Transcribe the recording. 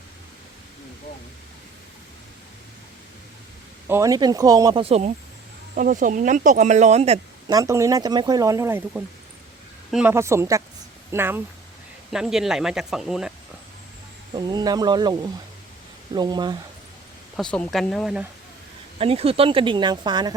อ๋อ อันนี้เป็นโคลงมาผสม น้ำตกอะมันร้อน แต่น้ำตรงนี้น่าจะไม่ค่อยร้อนเท่าไหร่ทุกคน มันมาผสมจากน้ำเย็นไหลมาจากฝั่งนู้นอะ ฝั่งนู้นน้ำร้อนลงมา ผสมกันนะวะนะ อันนี้คือต้นกระดิ่งนางฟ้านะคะ